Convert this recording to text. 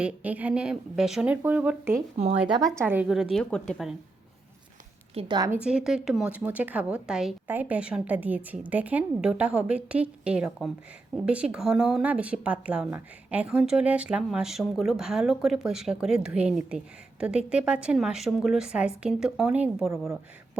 এখানে বেসনের পরিবর্তে ময়দা বা চালের গুঁড়ো দিয়েও করতে পারেন, কিন্তু আমি যেহেতু একটু মচমচে খাবো তাই বেসনটা দিয়েছি। দেখেন ডোটা হবে ঠিক এরকম, বেশি ঘনও না বেশি পাতলাও না। এখন চলে আসলাম মাশরুমগুলো ভালো করে পরিষ্কার করে ধুয়ে নিতে। তো দেখতে পাচ্ছেন মাশরুমগুলোর সাইজ কিন্তু অনেক বড় বড়।